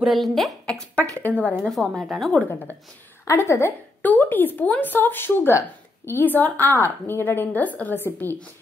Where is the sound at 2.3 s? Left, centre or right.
Left.